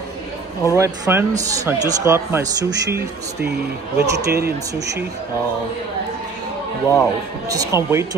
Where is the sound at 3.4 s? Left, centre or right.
Right.